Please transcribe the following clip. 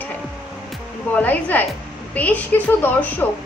বলাই যায় বেশ কিছু দর্শক।